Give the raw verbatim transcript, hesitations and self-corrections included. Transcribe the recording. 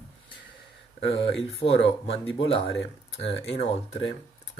Eh, il foro mandibolare eh, è inoltre